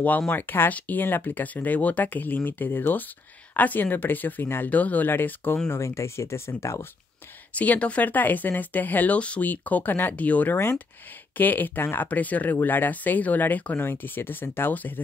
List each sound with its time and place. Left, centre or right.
0.3 s speech: left
5.7 s speech: left
7.5 s speech: left